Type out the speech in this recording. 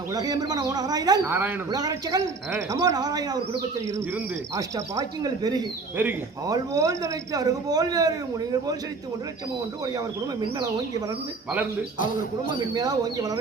உலக எம்பெருமான நமோ நாராயணன், நாராயணன். உலக ரட்சகன் நமோ நாராயணன். அவர் குடும்பத்தில் இருந்து அஷ்ட பாக்கியங்கள் பெருகி பெருகி ஆள் போல் தலைத்து அருகு போல் வேறு முனிகள் போல் செழித்து 1 லட்சமும் 1 கோடி அவர் குடும்பம் மென்மேல ஓங்கி வளர்ந்து வளர்ந்து அவங்க குடும்பம் மென்மேலா ஓங்கி வளர.